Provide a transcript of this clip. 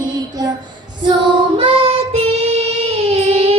Sumathi.